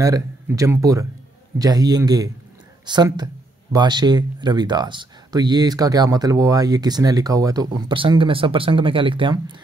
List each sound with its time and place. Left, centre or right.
0.0 s speech: centre